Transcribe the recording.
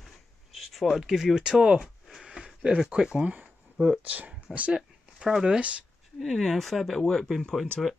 Just thought I'd give you a tour. Bit of a quick one, but that's it. Proud of this. You know, a fair bit of work being put into it.